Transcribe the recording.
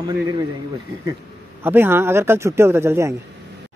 मंदिर में जाएंगे। अभी हाँ, अगर कल छुट्टी होगी तो जल्दी आएंगे।